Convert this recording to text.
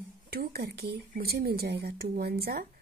2 करके मुझे मिल जाएगा 2 1 ज़ा।